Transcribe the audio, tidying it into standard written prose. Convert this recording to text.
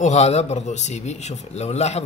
وهذا برضو CB. شوف لو نلاحظ.